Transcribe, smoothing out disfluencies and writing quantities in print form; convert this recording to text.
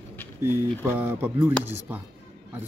PaBlue Ridge Spa.